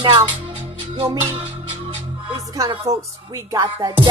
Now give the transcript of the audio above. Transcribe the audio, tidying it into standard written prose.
Now, you and me, these the kind of folks we got that.